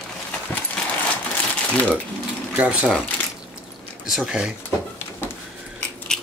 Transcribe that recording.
Look, grab some. It's okay.